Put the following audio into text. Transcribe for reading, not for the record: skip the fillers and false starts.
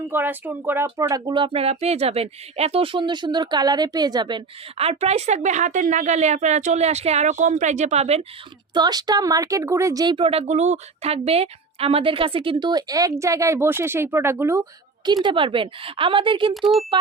করা স্টোন করা প্রোডাক্টগুলো আপনারা পেয়ে যাবেন, এত সুন্দর সুন্দর কালারে পেয়ে যাবেন। আর প্রাইস থাকবে হাতের নাগালে, আপনারা চলে আসলে আরও কম প্রাইজে পাবেন। 10টা মার্কেট ঘুরে যেই প্রোডাক্টগুলো থাকবে আমাদের কাছে কিন্তু এক জায়গায় বসে সেই প্রোডাক্টগুলো কিনতে পারবেন। আমাদের কিন্তু।